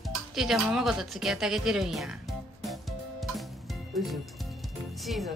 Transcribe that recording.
ちーちゃん、ままごと付き合ってあげてるんや。うじシーズン。